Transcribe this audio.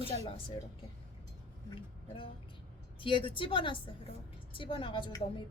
잘 나왔어요. 이렇게. 이렇게 뒤에도 찝어놨어요. 이렇게 찝어놔가지고 너무.